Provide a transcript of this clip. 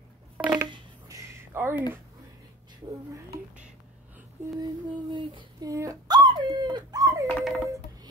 Are you ready?